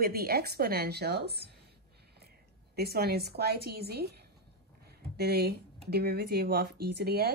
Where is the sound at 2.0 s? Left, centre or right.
Right.